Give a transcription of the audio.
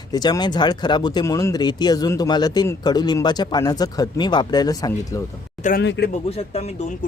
त्याच्यामुळे झाड खराब होते. म्हणून रेती अजून तुम्हाला ते कडुलिंबाच्या पानाचं खत मी वापरायला सांगितलं होतं. मित्रांनो, इकडे बघू शकता मी दोन.